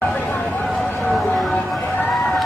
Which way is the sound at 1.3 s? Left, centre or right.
Centre.